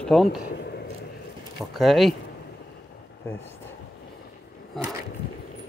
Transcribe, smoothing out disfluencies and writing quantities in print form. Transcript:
Stąd. Ok. To jest.